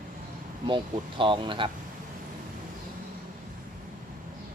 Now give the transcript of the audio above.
มงกุฎทองนะครับ